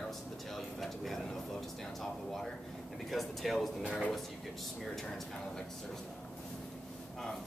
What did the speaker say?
Narrowest of the tail, you effectively had enough float to stay on top of the water. And because the tail was the narrowest, you could smear turns kind of like surf style.